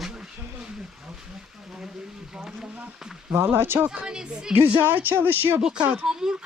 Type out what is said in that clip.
Vallahi çok güzel çalışıyor bu kadın. Hamur.